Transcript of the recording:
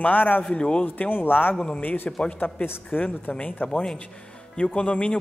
Maravilhoso, tem um lago no meio, você pode estar pescando também, tá bom, gente? E o condomínio